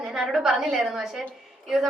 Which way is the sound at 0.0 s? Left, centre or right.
Centre.